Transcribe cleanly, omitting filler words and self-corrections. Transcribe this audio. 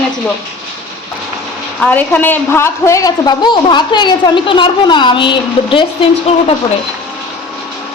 এনেছিল। আর এখানে ভাত হয়ে গেছে বাবু, ভাত হয়ে গেছে, আমি তো নাড়বো না, আমি ড্রেস চেঞ্জ করবো তারপরে।